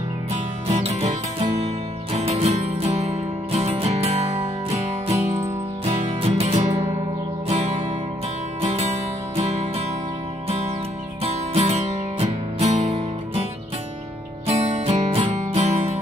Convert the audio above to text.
(no speech)